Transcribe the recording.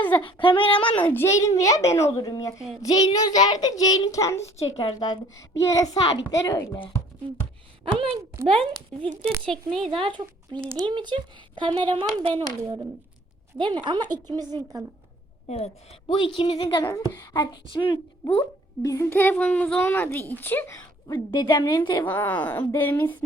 Kameraman Ceylin veya ben olurum ya. Evet. Ceylin Özer'de Ceylin kendisi çeker zaten. Bir yere sabitler öyle. Ama ben video çekmeyi daha çok bildiğim için kameraman ben oluyorum. Değil mi? Ama ikimizin kanalı. Evet. Bu ikimizin kanalı. Ha, şimdi bu bizim telefonumuz olmadığı için dedemlerin telefonu, dedemin.